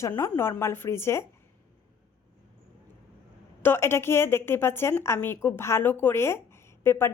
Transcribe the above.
জন্য নর্মাল ফ্রিজে। তো এটাকে দেখতেই পাচ্ছেন আমি খুব ভালো করে পেপার।